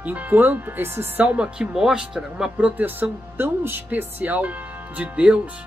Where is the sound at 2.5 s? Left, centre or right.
Right.